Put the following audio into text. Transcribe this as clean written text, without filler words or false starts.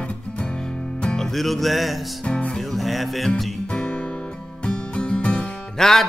A little glass filled half empty. And I